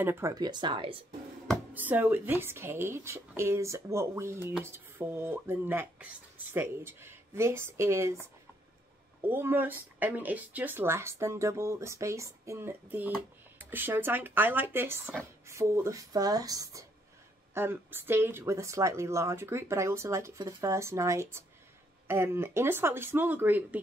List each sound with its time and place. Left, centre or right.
0.0 s speech: centre
1.5 s speech: centre
9.2 s speech: centre